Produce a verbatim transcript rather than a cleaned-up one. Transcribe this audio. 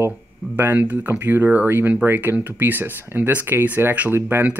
bend the computer or even break it into pieces. In this case, it actually bent.